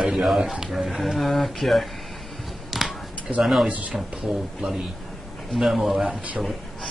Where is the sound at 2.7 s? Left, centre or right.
Centre.